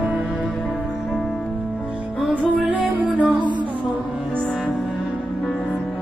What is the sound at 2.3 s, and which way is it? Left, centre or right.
Music, right.